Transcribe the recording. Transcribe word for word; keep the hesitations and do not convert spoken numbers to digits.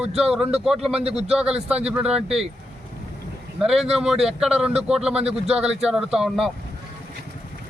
ఉద్యోగ రెండు కోట్ల మందికి ఉద్యోగాలు ఇస్తా అని చెప్పినటువంటి నరేంద్ర మోడీ ఎక్కడ రెండు కోట్ల మందికి ఉద్యోగాలు ఇచ్చారని అడుగుతా ఉన్నాం.